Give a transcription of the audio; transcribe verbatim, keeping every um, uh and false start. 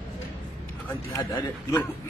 A kan tɛ da dɛ, i b'a.